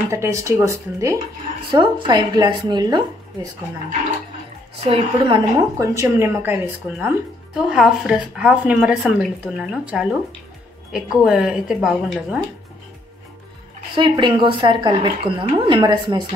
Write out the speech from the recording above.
అంత టేస్టీగా వస్తుంది. సో 5 గ్లాస్ నీళ్ళు వేసుకుందాం. సో ఇప్పుడు మనము కొంచెం నిమ్మకాయ వేసుకుందాం. సో హాఫ్ నిమ్మరసం పిండుతున్నాను, చాలు, ఎక్కువ అయితే బాగుండదు. సో ఇప్పుడు ఇంకోసారి కలిపెట్టుకుందాము నిమ్మరసం వేసిన.